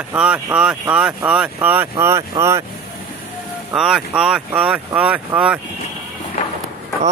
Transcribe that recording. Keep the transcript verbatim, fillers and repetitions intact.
I I I I I I I I I I I I.